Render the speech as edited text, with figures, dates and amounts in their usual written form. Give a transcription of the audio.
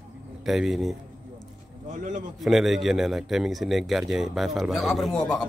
Tey bii nii fu ne lay génnee nag, tey mi ngi si nekk gardien yi Baye Fall baa ngi nii.